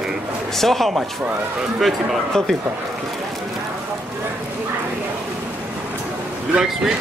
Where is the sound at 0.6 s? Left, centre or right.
Centre.